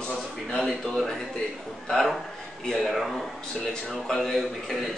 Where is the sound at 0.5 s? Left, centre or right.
Centre.